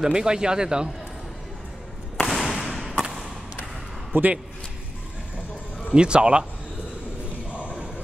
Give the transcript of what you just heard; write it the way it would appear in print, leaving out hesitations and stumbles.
没关系啊，再等。不对，你早了。